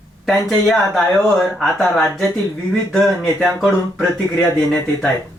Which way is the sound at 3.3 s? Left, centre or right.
Centre.